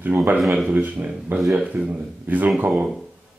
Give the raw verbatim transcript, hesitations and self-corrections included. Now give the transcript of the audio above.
Był bardziej merytoryczny, bardziej aktywny, wizerunkowo.